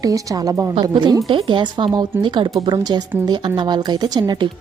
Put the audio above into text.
Taste చాలా బాగుంటుంది. పప్పు తింటే గ్యాస్ ఫామ్ అవుతుంది, కడుపుబ్బరం చేస్తుంది అన్న వాళ్ళకైతే చిన్న టిప్.